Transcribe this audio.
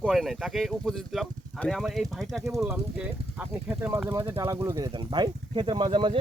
করে নাই, তাকে উপদেশ দিলাম। আর আমার এই ভাইটাকে বললাম যে আপনি ক্ষেতের মাঝে মাঝে ডালাগুলো গেড়ে দেন। ভাই, ক্ষেতের মাঝে মাঝে।